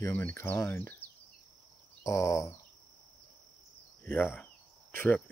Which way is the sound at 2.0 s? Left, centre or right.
Left.